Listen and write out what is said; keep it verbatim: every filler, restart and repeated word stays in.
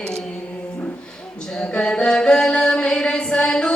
ಜಗದಗಲ ಮೆರೆಸಲು.